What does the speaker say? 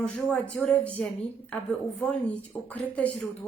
Dziurę w ziemi, aby uwolnić ukryte źródło.